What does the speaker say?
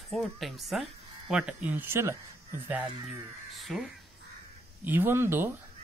Four times what? Initial value. So even though